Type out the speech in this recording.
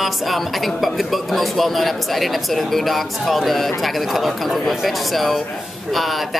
I think the most well-known episode, I did an episode of the Boondocks called Attack of the Killer Kung Fu Wolf Bitch, so.